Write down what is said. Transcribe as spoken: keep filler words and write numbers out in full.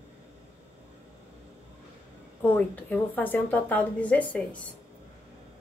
Oito. Eu vou fazer um total de dezesseis.